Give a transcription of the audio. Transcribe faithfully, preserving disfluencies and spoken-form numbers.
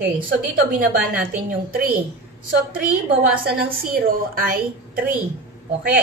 Okay, so dito binaba natin yung three. So three bawasan ng zero ay three. O kaya